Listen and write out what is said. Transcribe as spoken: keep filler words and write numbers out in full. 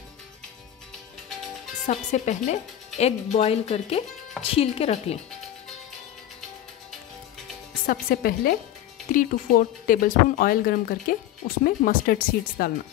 सबसे पहले egg boil करके छील के रख लें। सबसे पहले three to four tablespoon oil गरम करके उसमें मस्टर्ड सीड्स डालना।